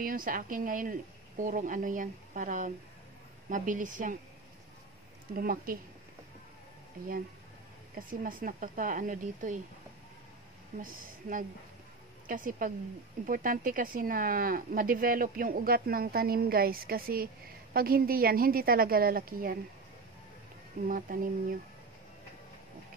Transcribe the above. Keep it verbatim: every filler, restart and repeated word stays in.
Yung sa akin ngayon, purong ano yan, para mabilis yang lumaki. Ayan. Kasi mas nakakaano dito eh. Mas nag, kasi pag importante kasi na ma-develop yung ugat ng tanim guys, kasi pag hindi yan, hindi talaga lalaki yan yung mga tanim nyo. Okay.